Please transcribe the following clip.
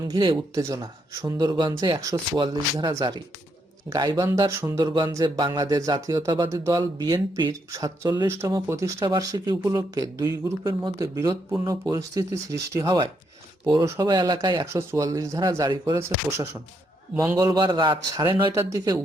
ঘিরে উত্তেজনা, সুন্দরগঞ্জে 144 ধারা জারি। গাইবান্ধার সুন্দরগঞ্জে বাংলাদেশ জাতীয়তাবাদী দল বিএনপির ৪৭তম প্রতিষ্ঠাবার্ষিকী উপলক্ষে দুই গ্রুপের মধ্যে বিরোধপূর্ণ পরিস্থিতি সৃষ্টি হওয়ায় পৌরসভা এলাকায় 144 ধারা জারি করেছে প্রশাসন। মঙ্গলবার রাত 9:30টার দিকে।